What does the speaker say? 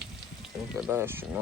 Виглядає, що.